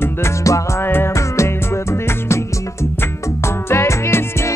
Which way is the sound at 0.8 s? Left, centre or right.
Left.